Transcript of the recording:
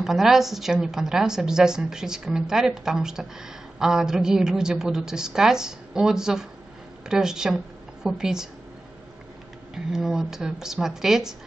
Понравился, чем не понравился, обязательно пишите комментарии, потому что другие люди будут искать отзыв, прежде чем купить, вот, посмотреть.